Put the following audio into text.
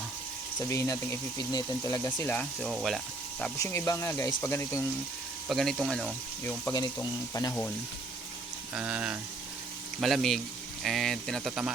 Sabihin natin i-feed natin talaga sila, so wala. Tapos yung iba nga guys, pag ganitong ano, yung pag ganitong panahon, malamig and tinatatamaan.